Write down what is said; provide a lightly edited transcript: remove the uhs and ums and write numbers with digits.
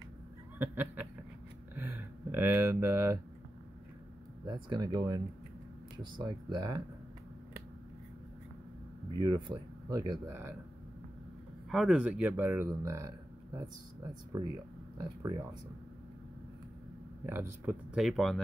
And that's going to go in just like that. Beautifully. Look at that. How does it get better than that? That's pretty awesome. Yeah, I'll just put the tape on that.